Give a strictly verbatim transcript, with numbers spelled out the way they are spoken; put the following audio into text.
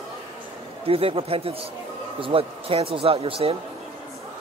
Do you think repentance is what cancels out your sin?